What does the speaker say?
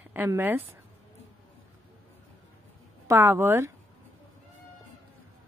MS Power.